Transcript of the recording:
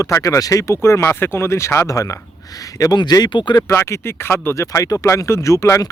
থাকে না, সেই পুকুরের মাছে কোনোদিন স্বাদ হয় না। এবং যেই পুকুরে প্রাকৃতিক খাদ্য, যে ফাইটোপ্লাঙ্কটন,